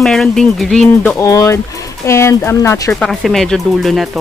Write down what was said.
Meron ding green doon. And I'm not sure pa kasi medyo dulo na to.